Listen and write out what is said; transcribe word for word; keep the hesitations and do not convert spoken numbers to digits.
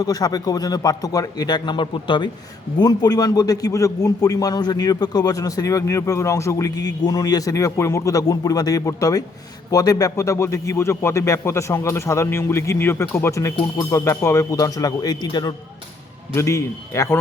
সাপেক্ষ বচনের পার্থক্য আর এটা এক নম্বর পড়তে হবে। গুণ পরিমাণ বলতে কী বোঝো? গুণ পরিমাণ অনুসারে নিরপেক্ষ বচন শ্রেণীবিভাগ, নিরপেক্ষ অংশগুলি কী কী, গুণ অনুযায়ী শ্রেণীবিভাগ পড়ে মোট কথা গুণ পরিমাণ থেকে পড়তে হবে। পদের ব্যাপ্যতা বলতে কী বোঝো? পদের ব্যাপ্যতা সংক্রান্ত সাধারণ নিয়মগুলি কী? নিরপেক্ষ বচনে কোন কোন পদ ব্যাপ্য হবে, উদাহরণ লেখো। এই তিনটা নোট যদি এখনও।